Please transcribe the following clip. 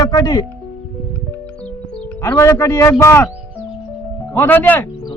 1, 61 एक బార్ పోతుంది.